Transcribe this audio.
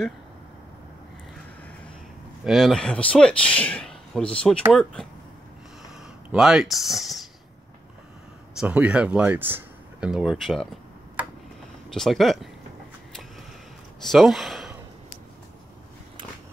And I have a switch. What does the switch work? Lights. So we have lights in the workshop. Just like that. So